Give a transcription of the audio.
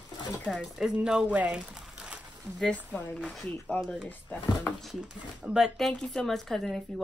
Because there's no way this gonna be cheap. All of this stuff gonna be cheap. But thank you so much, cousin, if you